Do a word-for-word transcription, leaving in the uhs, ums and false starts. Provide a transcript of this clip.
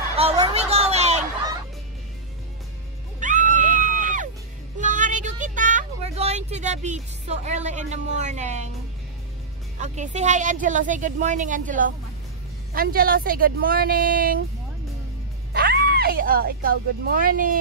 Oh, where are we going? Ah! Ngarigo kita. We're going to the beach so early in the morning. Okay, say hi, Angelo. Say good morning, Angelo. Angelo, say good morning. Morning. Ay! Oh, ikaw, good morning.